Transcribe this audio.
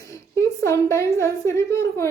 Sometimes அது சிரிப்பாக இருக்கும்.